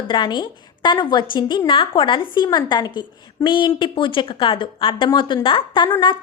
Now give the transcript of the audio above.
రుద్రాని, తను వచ్చింది నా కోడలి సీమంతానికి, మీ ఇంటి పూజకు కాదు, అర్థమవుతుందా? తను నా